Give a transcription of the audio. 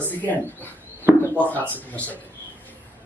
Second, একটা কথা আছে তোমার সাথে।